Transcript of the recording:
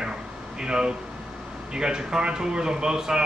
You know, you got your contours on both sides.